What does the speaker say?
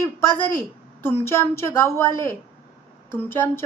पाजारी, तुमचे आमचे गाववाले, तुमचे आमचे.